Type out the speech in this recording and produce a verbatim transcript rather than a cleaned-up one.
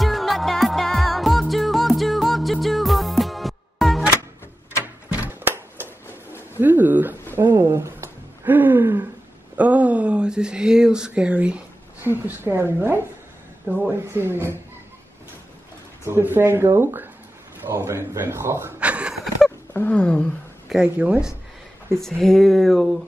Oeh, oh. Oh, het is heel scary. Super scary, right? The whole interior. De Van Gogh. Oh, Van, Van Gogh. Oh, kijk jongens. Dit is heel.